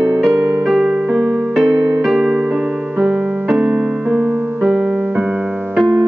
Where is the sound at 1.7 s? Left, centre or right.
Right.